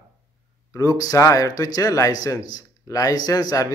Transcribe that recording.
রুকসা এর হচ্ছে licence, licence আরবি।